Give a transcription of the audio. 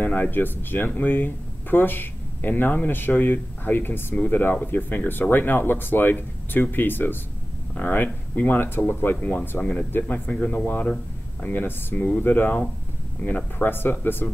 Then I just gently push, and now I'm going to show you how you can smooth it out with your finger. So right now it looks like two pieces. All right, we want it to look like one, so I'm going to dip my finger in the water. I'm going to smooth it out. I'm going to press it. This would